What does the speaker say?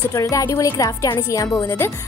വെച്ചിട്ടുള്ളൊരു അടിപൊളി ക്രാഫ്റ്റാണ് ചെയ്യാൻ പോകുന്നത്.